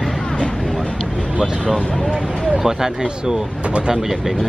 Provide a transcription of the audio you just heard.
What's wrong? ขอทานไฮโซ ขอทานบ่อยากได้เงิ